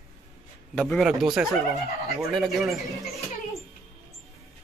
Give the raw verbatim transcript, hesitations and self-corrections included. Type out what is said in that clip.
डब्बे में रख दो उसे, ऐसे उड़ने लगे उन्हें।